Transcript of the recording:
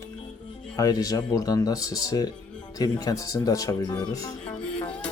Ayrıca buradan da sesi, teybin kendi sesini de açabiliyoruz.